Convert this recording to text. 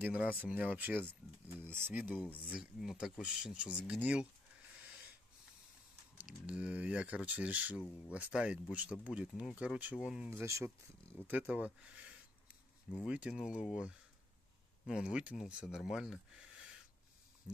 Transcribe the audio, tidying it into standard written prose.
Один раз у меня вообще с виду, ну, такое ощущение, что сгнил. Я, короче, решил оставить, будь что будет. Ну, короче, он за счет вот этого вытянул его. Ну, он вытянулся нормально.